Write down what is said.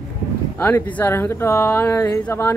Ani bichar hwnkhe to ani hisab ani.